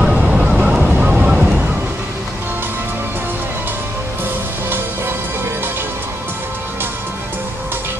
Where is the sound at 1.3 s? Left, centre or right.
Right.